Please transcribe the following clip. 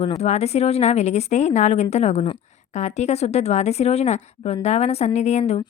ద్వాదశి రోజున వెలిగిస్తే నాలుగింతలు అగును. కార్తీక శుద్ధ ద్వాదశి రోజున బృందావన సన్నిధియందు.